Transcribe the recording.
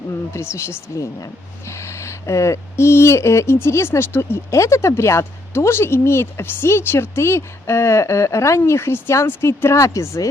Пресуществления. И интересно, что и этот обряд тоже имеет все черты ранней христианской трапезы.